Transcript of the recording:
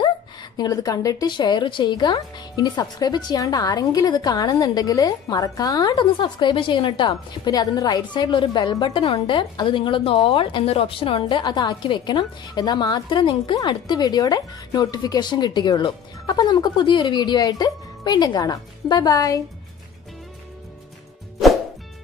നിങ്ങളിത് കണ്ടിട്ട് ഷെയർ ചെയ്യുക. ഇനി സബ്സ്ക്രൈബ് ചെയ്യാണ്ട് ആരെങ്കിലും ഇത് കാണുന്നുണ്ടെങ്കിൽ മറക്കാണ്ടൊന്ന് സബ്സ്ക്രൈബ് ചെയ്യണം കേട്ടോ. പിന്നെ അതിന് റൈറ്റ് സൈഡിൽ ഒരു ബെൽ ബട്ടൺ ഉണ്ട്, അത് നിങ്ങളൊന്ന് ഓൾ എന്നൊരു ഓപ്ഷൻ ഉണ്ട്, അതാക്കി വെക്കണം. എന്നാൽ മാത്രമേ നിങ്ങൾക്ക് അടുത്ത വീഡിയോയുടെ നോട്ടിഫിക്കേഷൻ കിട്ടുകയുള്ളൂ. അപ്പൊ നമുക്ക് പുതിയൊരു വീഡിയോ ആയിട്ട് വീണ്ടും കാണാം. Bye bye.